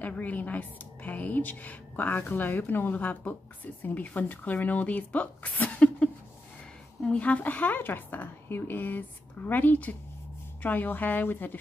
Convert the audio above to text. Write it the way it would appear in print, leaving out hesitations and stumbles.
A really nice page. We've got our globe and all of our books. It's going to be fun to colour in all these books. And we have a hairdresser who is ready to dry your hair with her.